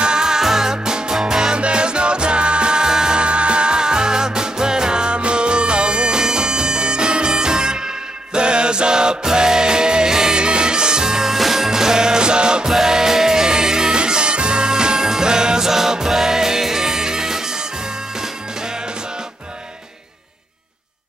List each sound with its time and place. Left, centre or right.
0.0 s music: centre